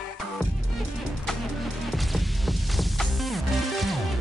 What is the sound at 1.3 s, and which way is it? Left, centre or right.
Music, centre.